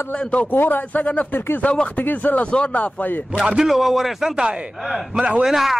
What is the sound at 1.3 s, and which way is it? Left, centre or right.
Speech, left.